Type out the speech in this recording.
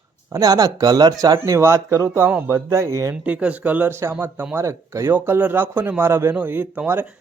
અને આના કલર ચાર્ટની વાત કરું તો આમાં બધા એન્ટિક જ કલર છે. આમાં તમારે કયો કલર રાખો ને મારા બહેનો, એ તમારે.